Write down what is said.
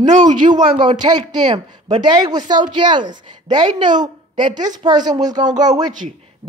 Knew you weren't going to take them, but they were so jealous. They knew that this person was going to go with you.